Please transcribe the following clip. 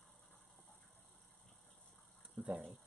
Very.